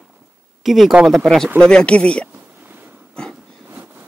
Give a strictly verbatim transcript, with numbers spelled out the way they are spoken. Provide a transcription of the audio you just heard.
Kivikaudelta peräisin olevia kiviä.